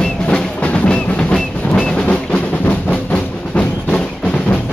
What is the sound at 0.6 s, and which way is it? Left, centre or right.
Music, left.